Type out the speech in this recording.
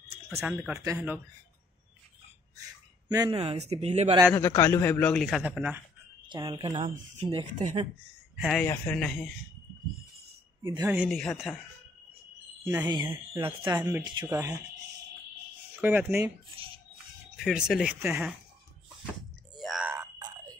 पसंद करते हैं लोग। मैं ना इसके पिछले बार आया था तो कालू भाई ब्लॉग लिखा था अपना चैनल का नाम, देखते हैं है या फिर नहीं। इधर ही लिखा था, नहीं है, लगता है मिट चुका है। कोई बात नहीं, फिर से लिखते हैं।